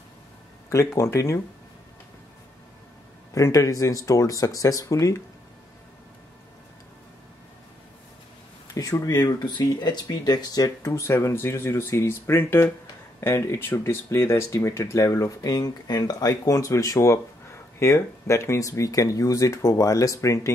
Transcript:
Click continue. Printer is installed successfully. You should be able to see HP DeskJet 2700 series printer, and it should display the estimated level of ink, and the icons will show up here. That means we can use it for wireless printing.